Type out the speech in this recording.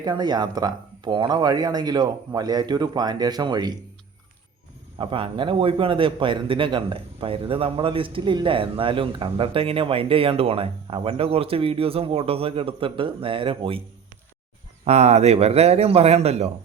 യാത്ര. പോണ വഴിയാണെങ്കിലോ മലയാറ്റൂർ പ്ലാന്റേഷൻ വഴി. അപ്പോൾ അങ്ങനെ പോയപ്പോഴാണ് ഇത് പരുന്തിനെ കണ്ടത്. പരുന്ത് നമ്മുടെ ലിസ്റ്റിലില്ല, എന്നാലും കണ്ടിട്ട് എങ്ങനെയാണ് മൈൻഡ് ചെയ്യാണ്ട് പോണേ. അവന്റെ കുറച്ച് വീഡിയോസും ഫോട്ടോസൊക്കെ എടുത്തിട്ട് നേരെ പോയി. ആ അതെ, ഇവരുടെ കാര്യം പറയണ്ടല്ലോ.